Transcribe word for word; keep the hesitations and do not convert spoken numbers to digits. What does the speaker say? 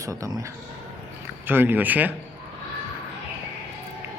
તમે જોઈ લ્યો છે.